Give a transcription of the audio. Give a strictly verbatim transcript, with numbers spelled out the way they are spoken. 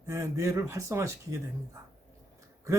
뇌를 활성화시키게 됩니다.